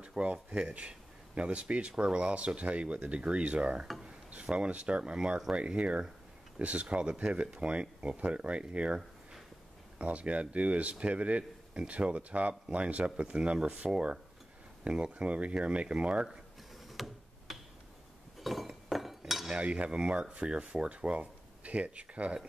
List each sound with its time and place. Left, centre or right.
0.0 s speech: right
16.9 s tick-tock: centre
18.4 s cutlery: centre
19.5 s speech: right